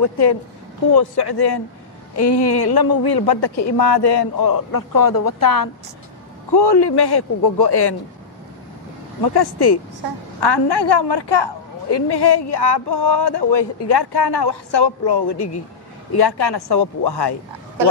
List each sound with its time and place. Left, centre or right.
0.9 s a woman's voice: left
6.5 s a woman's voice: left
9.3 s a woman's voice: left